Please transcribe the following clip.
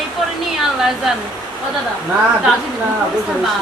পরে নিয়ে আল্লাহ জানে। ও দাদা। না, না, বসে।